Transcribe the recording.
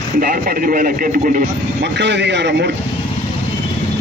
இந்த ஆர்ப்பாட்டத்தின் வாயிலாக கேட்டுக்கொண்டு மக்கள் அதிகார.